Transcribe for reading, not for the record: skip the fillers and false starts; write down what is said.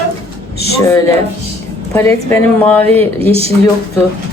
Şöyle. Palet benim mavi yeşil yoktu.